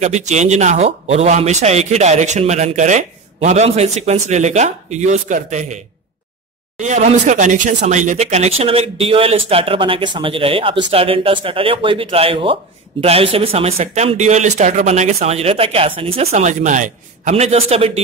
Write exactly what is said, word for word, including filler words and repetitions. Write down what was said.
कभी चेंज ना हो और वह हमेशा एक ही डायरेक्शन में रन करे, वहां पे हम phase sequence relay का यूज करते हैं। ये अब हम इसका कनेक्शन समझ लेते हैं। कनेक्शन हम एक डीओएल स्टार्टर बना के समझ रहे हैं। आप star delta starter या कोई भी ड्राइव हो, ड्राइव से भी समझ सकते हैं। हम डीओएल स्टार्टर बना के समझ रहे हैं ताकि आसानी से समझ में आए। हमने जस्ट अभी।